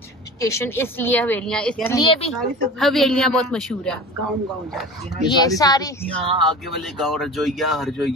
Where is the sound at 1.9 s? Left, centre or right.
Left.